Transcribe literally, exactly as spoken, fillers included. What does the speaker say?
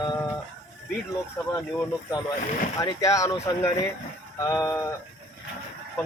बीड लोकसभा निवडणूक चालू आहे आणि त्या अनुषंगाने अ,